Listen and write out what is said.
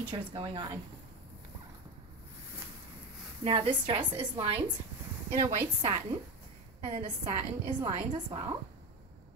Features going on. Now this dress is lined in a white satin, and then the satin is lined as well.